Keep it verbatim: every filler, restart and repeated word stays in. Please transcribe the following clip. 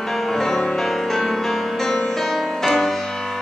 (no speech)